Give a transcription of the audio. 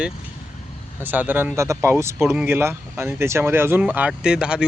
साधारणतः आता पाऊस पडून गेला आणि त्याच्यामध्ये अजून 8 ते 10 दिवस.